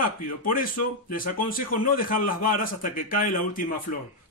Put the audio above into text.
Rápido. Por eso les aconsejo no dejar las varas hasta que cae la última flor.